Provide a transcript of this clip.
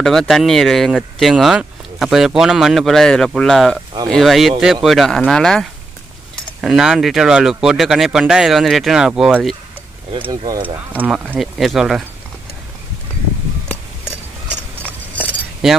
போட்டோம்னா தண்ணீர் இங்கே தேங்கும். அப்போ இதில் போனால் மண் ஃபுல்லாக இதில் ஃபுல்லாக இது வைத்து போயிடும். அதனால் நான் ரிட்டர்ன் வால்வு போட்டு கனெக்ட் பண்ணிட்டா இதில் வந்து ரிட்டர்ன் போகாது. ரிட்டர்ன் போகாதா? ஆமாம், இது சொல்கிறேன். ஏன்?